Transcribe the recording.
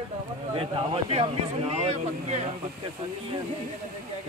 ये दावत हम भी सुन्नी है, पक्के। पक्के सुन्नी है।